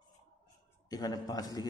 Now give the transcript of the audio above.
এখানে 5 লিখে।